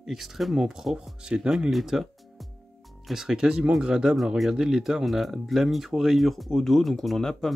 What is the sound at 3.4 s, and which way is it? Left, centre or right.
Speech, right.